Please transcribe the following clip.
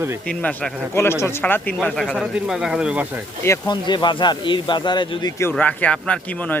3 মাস রাখা যাবে, কোলেস্ট্রল ছাড়া 3 মাস রাখা যাবে। 3 মাস রাখা যাবে বাসায়। এখন যে বাজার, এই বাজারে যদি কেউ রাখে, আপনার কি মনে হয়?